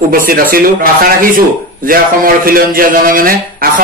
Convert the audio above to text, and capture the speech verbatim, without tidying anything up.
উপস্থিত আছিলো। আশা ৰাখিছো যে অসমৰ খিলঞ্জীয়া জনগণে আশা।